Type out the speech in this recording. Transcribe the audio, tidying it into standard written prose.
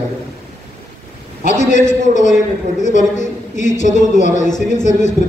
అది నేర్చుకోవడం అనేటటువంటిది మనకి ఈ చదువు ద్వారా, ఈ సివిల్ సర్వీస్.